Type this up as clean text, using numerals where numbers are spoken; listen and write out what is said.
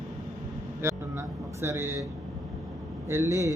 ఒకసారి వెళ్ళి.